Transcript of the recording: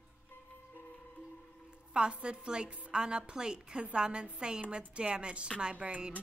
Frosted Flakes on a plate, 'cause I'm insane with damage to my brain.